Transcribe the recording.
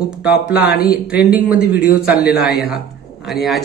खूप टॉपला आणि ट्रेंडिंग मध्ये व्हिडिओ चाललेला आहे हा. आणि.